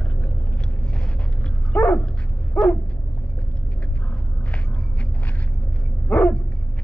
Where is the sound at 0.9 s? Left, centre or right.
Centre.